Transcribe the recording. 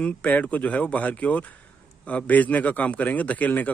Pad को जो है वो बाहर की ओर भेजने का काम करेंगे, धकेलने का।